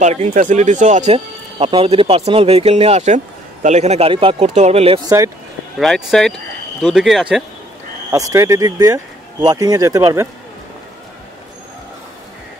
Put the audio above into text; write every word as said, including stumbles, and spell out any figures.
Parking ফ্যাসিলিটিসও আছে। আপনারা যদি পার্সোনাল ভেহিকেল নিয়ে আসেন তাহলে এখানে গাড়ি পার্ক করতে পারবে। Left side, right side দুদিকেই আছে। আর স্ট্রেট এদিক দিয়ে ওয়াকিংয়ে যেতে পারবে।